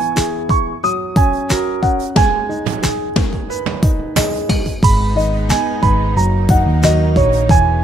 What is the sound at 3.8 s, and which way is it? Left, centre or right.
Music, centre.